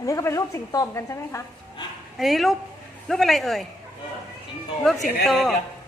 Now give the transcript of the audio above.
อันนี้ก็เป็นรูปสิงโตเหมือนกันใช่ไหมคะ อันนี้รูปอะไรเอ่ย สิงโต รูปสิงโต เดี๋ยว